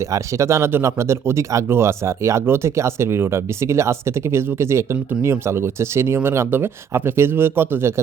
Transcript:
আর সেটা জানার জন্য আপনাদের অধিক আগ্রহ আছে। আর এই আগ্রহ থেকে আজকের ভিডিওটা বেসিক্যালি আজকে থেকে ফেসবুকে যে একটা নতুন নিয়ম চালু করছে, সেই নিয়মের মাধ্যমে আপনি ফেসবুকে কত টাকা